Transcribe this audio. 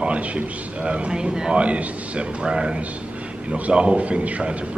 Partnerships with artists and brands, you know, because our whole thing is trying to